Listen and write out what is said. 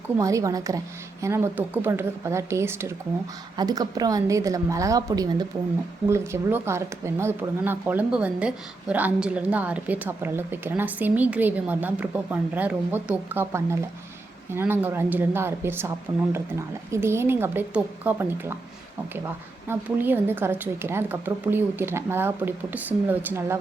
மாதிரி வணக்கிறேன். ஏன்னா நம்ம தொக்கு பண்ணுறதுக்கு அப்போ தான் டேஸ்ட் இருக்கும். அதுக்கப்புறம் வந்து இதில் மிளகா பொடி வந்து போடணும். உங்களுக்கு எவ்வளோ காரத்துக்கு வேணுமோ அது போடுங்க. நான் குழம்பு வந்து ஒரு 5லேருந்து 6 பேர் சாப்பிட்ற அளவுக்கு வைக்கிறேன். நான் செமி கிரேவி மாதிரி தான் ப்ரிப்பேர் பண்ணுறேன், ரொம்ப தொக்காக பண்ணலை. ஏன்னா நாங்கள் ஒரு 5லேருந்து 6 பேர் சாப்பிட்ணுன்றதுனால. இதையே நீங்கள் அப்படியே தொக்காக பண்ணிக்கலாம், ஓகேவா? நான் புளியை வந்து கரைச்சி வைக்கிறேன். அதுக்கப்புறம் புளியை ஊற்றிடுறேன். மிளகா பொடி போட்டு சிம்மில் வச்சு நல்லா.